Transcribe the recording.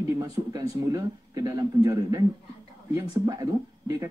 Dimasukkan semula ke dalam penjara. Dan yang sebab tu dia kata.